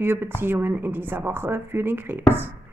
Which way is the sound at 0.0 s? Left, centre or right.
Right.